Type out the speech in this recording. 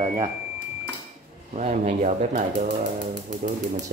Nha. Em hàng giờ bếp này cho cô chú anh chị mình xem.